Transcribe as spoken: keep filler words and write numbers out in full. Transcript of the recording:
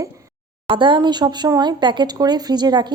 আদা আমি সবসময় প্যাকেট করে ফ্রিজে রাখি।